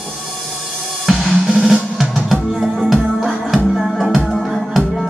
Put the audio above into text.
(no speech)